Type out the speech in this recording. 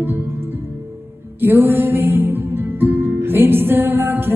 Jo, i Wien finns det vackra.